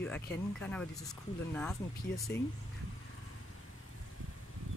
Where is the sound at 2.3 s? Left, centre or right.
Left.